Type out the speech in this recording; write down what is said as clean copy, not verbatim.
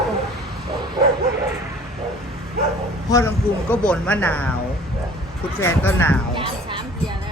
พ่อทองภูมิก็บ่นว่าหนาว คุณแฟนก็หนาว สามเทียแล้ว